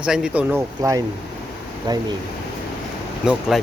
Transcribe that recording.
Sign dito, no climb. Climbing. No climb.